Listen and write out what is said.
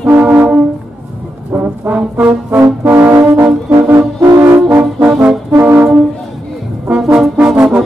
(no speech)